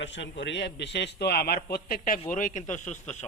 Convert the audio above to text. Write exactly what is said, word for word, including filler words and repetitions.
Collection করি। বিশেষ তো আমার প্রত্যেকটা গরুই কিন্তু সুস্থ।